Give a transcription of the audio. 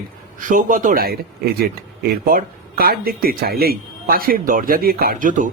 সৌগত রায়ের এজেন্ট। এরপর কার্ড দেখতে চাইলেই পাশের দরজা দিয়ে কার্যত।